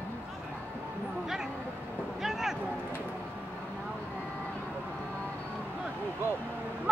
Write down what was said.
Get it! Get it! Go.